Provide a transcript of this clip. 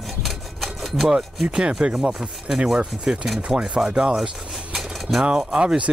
But you can pick them up for anywhere from $15 to $25. Now, obviously,